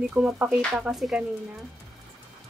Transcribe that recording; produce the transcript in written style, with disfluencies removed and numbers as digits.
Hindi ko mapakita kasi kanina.